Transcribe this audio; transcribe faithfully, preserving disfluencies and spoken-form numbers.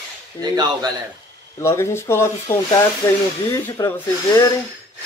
E Legal, galera. Logo a gente coloca os contatos aí no vídeo para vocês verem.